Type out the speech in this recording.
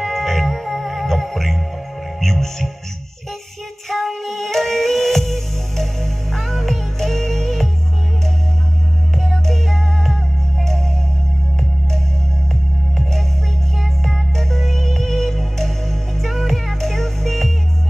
And Gapri Music. If you tell me you're leaving, I'll make it easy. It'll be okay. If we can't stop the bleeding, we don't have to fix.